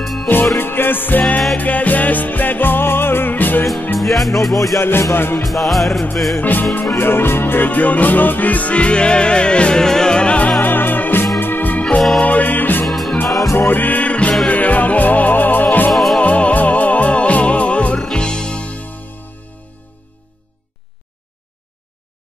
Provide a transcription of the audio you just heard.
Porque sé que de este golpe ya no voy a levantarme, y aunque yo no lo quisiera, voy a morirme de amor.